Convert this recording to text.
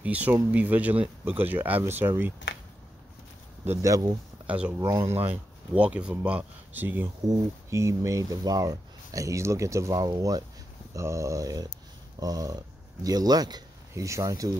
Be sober, be vigilant, because your adversary, the devil, as a roaring lion, walketh about, seeking who he may devour. And he's looking to devour what? The elect. He's trying to